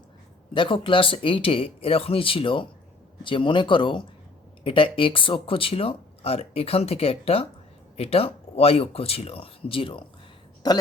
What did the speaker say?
দেখো, ক্লাস এইটে এরকমই ছিল যে মনে করো এটা এক্স অক্ষ ছিল আর এখান থেকে একটা এটা ওয়াই অক্ষ ছিল, জিরো। তাহলে।